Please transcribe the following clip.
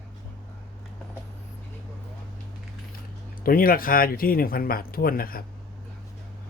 ตัวนี้ราคาอยู่ที่ 1,000 บาทถ้วนนะครับ